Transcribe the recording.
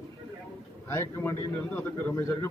High command ಏನು ಹೇಳಿದ್ರೆ ಅದಕ್ಕೆ ರಮೇಶ್ ಜಾರಕಿಹೊಳಿ.